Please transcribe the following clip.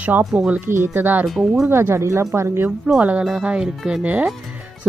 Shop உங்களுக்கு ஏற்றதாக இருக்கும். ஊறுகாய் ஜாடிலாம் பாருங்கள் எவ்வளோ அழகழகாக இருக்குன்னு. ஸோ.